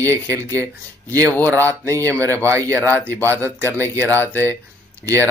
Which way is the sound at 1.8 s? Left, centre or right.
Right.